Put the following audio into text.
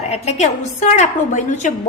એટલે કે ઉસળ આપણું બન્યું છે.